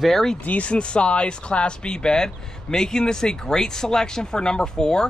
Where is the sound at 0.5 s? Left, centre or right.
Left.